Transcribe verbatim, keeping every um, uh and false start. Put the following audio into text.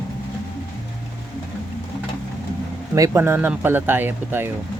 May pananampalataya po tayo.